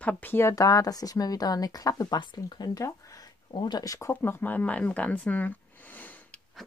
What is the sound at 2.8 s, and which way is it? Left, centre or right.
Speech, left.